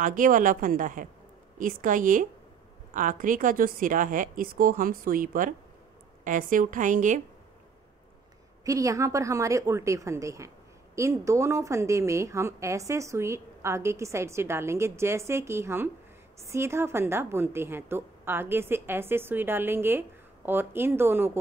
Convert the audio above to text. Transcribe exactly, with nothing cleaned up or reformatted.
आगे वाला फंदा है इसका ये आखिरी का जो सिरा है इसको हम सुई पर ऐसे उठाएंगे। फिर यहाँ पर हमारे उल्टे फंदे हैं, इन दोनों फंदे में हम ऐसे सुई आगे की साइड से डालेंगे जैसे कि हम सीधा फंदा बुनते हैं। तो आगे से ऐसे सुई डालेंगे और इन दोनों को।